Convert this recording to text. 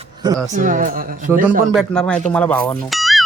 असं शोधून पण भेटणार नाही तुम्हाला भावांनो.